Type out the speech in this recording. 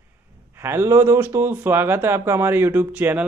Hello दोस्तों, स्वागत है आपका हमारे यूट्यूब चैनल।